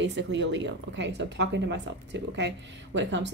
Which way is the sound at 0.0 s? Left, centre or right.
Right.